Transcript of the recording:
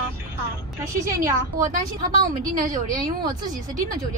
好，那谢谢你啊！我担心他帮我们订的酒店，因为我自己是订的酒店。